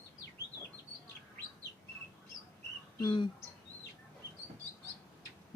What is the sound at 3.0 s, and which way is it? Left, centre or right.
Speech, left.